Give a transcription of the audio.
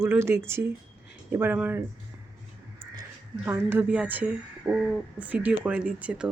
ওগুলো দেখছি। এবার আমার বান্ধবী আছে, ও ভিডিও করে দিচ্ছে তো।